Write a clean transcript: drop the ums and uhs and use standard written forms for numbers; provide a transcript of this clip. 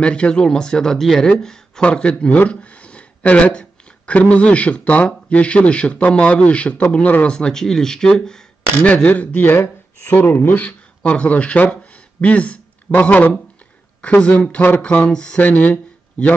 Merkezi olması ya da diğeri fark etmiyor. Evet, kırmızı ışıkta, yeşil ışıkta, mavi ışıkta bunlar arasındaki ilişki nedir diye sorulmuş arkadaşlar. Biz bakalım, kızım Tarkan seni.